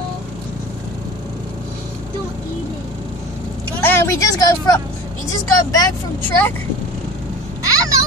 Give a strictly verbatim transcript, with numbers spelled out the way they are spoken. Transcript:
Don't eat it. And we just got from we just got back from trek. I don't know.